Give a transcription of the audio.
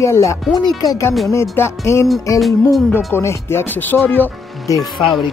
La única camioneta en el mundo con este accesorio de fábrica.